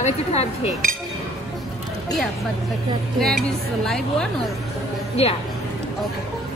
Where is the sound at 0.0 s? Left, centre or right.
Left.